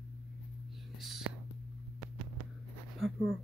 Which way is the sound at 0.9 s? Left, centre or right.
Centre.